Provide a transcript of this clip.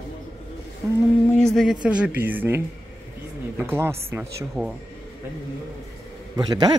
Ну, мені здається, вже пізній. Пізній, Ну класно, чого? Та ні, ну. Виглядає.